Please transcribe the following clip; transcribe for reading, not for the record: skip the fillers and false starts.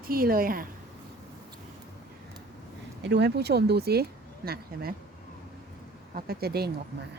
ที่เลยค่ะ ไปดูให้ผู้ชมดูสิน่ะเห็นไหม เขาก็จะเด้งออกมา